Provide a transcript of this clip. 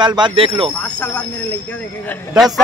साल बाद देख लो। 5 साल बाद मेरे लड़का देखेगा। 10।